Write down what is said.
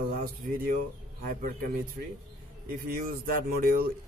Last video, HyperKami 3. If you use that module,